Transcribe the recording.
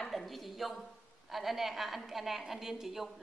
Anh Định với chị Dung, anh Đinh chị Dung.